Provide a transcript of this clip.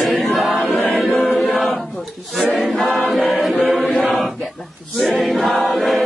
Sing hallelujah, sing hallelujah, sing hallelujah.